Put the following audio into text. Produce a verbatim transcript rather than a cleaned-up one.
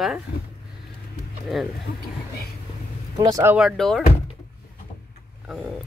Ayan. Close our door. Ang